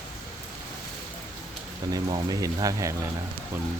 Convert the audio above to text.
ตอนนี้มองไม่เห็นท่าแขกเลยนะคน